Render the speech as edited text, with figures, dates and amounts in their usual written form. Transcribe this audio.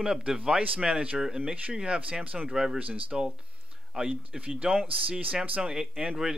Open up Device Manager and make sure you have Samsung drivers installed. If you don't see Samsung Android